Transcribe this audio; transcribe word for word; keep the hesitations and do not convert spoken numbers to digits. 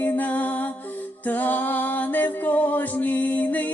Та не в кожній.